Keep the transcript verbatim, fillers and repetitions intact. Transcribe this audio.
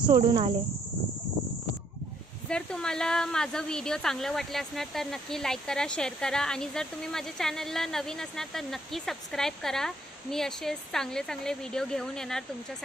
सोडून आले. जर तुम्हाला माझं व्हिडिओ चांगलं वाटलं असणार तर नक्की लाईक करा, शेअर करा आणि जर तुम्ही माझ्या चॅनलला नवीन असणार तर नक्की सबस्क्राईब करा. मी असेच चांगले चांगले व्हिडिओ घेऊन येणार तुमच्यासाठी.